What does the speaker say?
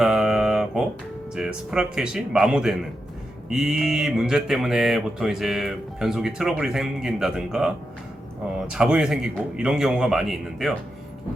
하고 이제 sprocket이 마모되는 이 문제 때문에 보통 이제 변속기 트러블이 생긴다든가 잡음이 생기고 이런 경우가 많이 있는데요.